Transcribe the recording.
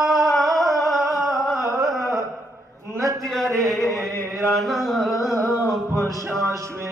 نه تیارې رانه په شا شوې.